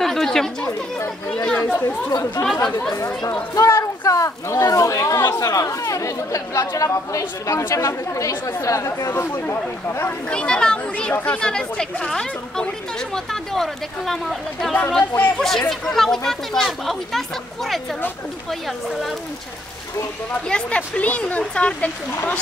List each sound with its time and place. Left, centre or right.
0.0 s speech: centre
1.3 s speech: centre
1.6 s speech: left
2.4 s speech: left
9.1 s speech: left
10.3 s a woman's voice: centre
20.4 s a woman's voice: centre